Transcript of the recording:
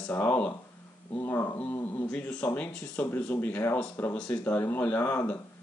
Aula um vídeo somente sobre os Zumbi Hells para vocês darem uma olhada.